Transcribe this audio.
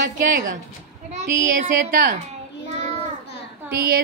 क्या आएगा? TA से ता, TA।